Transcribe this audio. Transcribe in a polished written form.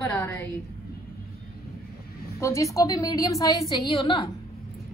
आ रहा है ये। तो जिसको भी मीडियम साइज चाहिए हो ना।